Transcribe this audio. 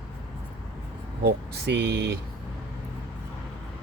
64